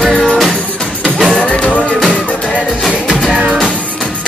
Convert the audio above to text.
Girl, I know you with the better change down.